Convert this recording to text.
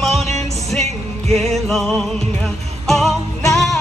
On and sing along all night.